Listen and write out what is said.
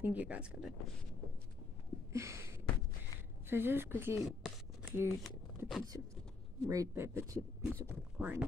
Think you guys got it. So I just quickly glued the piece of red paper to the piece of orange.